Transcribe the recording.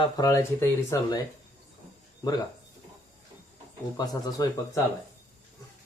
फराळाची तयारी चालू आहे बरं का. उपासाचा स्वयंपाक चालू आहे.